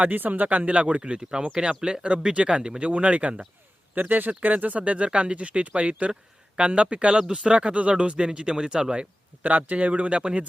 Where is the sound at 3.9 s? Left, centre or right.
Right.